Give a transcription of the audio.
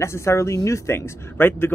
Necessarily new things, right? The